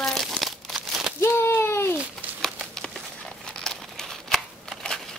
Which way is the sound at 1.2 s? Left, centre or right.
Left.